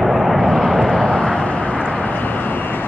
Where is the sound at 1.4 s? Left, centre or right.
Left.